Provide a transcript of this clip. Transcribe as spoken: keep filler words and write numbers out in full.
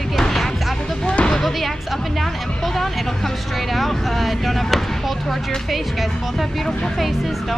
Get the axe out of the board, wiggle the axe up and down and pull down. It'll come straight out. Uh, don't ever pull towards your face. You guys both have beautiful faces. Don't